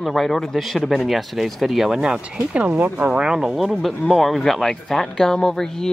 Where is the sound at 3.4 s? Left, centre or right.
Centre.